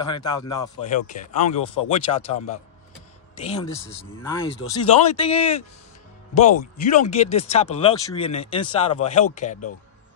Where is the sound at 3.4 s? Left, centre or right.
Centre.